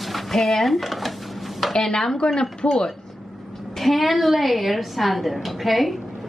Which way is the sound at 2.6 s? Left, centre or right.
Left.